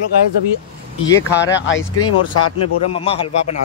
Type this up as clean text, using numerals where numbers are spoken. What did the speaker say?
Guys अभी ये खा रहा है आइसक्रीम और साथ में बोल रहा है मम्मा हलवा बना।